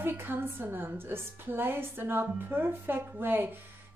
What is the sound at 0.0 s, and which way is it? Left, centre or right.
A woman's voice, right.